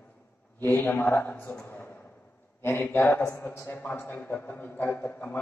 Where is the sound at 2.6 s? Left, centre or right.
Left.